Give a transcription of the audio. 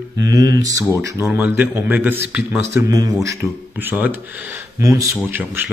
Moon Swatch. Normalde Omega Speedmaster Moonwatch'tu bu saat. Moon Swatch yapmışlar.